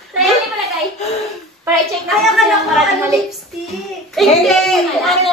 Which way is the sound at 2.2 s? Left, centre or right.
Centre.